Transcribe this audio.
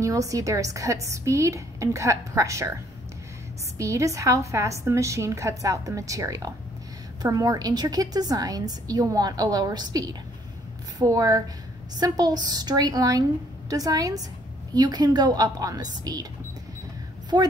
You will see there is cut speed and cut pressure. Speed is how fast the machine cuts out the material. For more intricate designs, you'll want a lower speed. For simple straight line designs, you can go up on the speed. For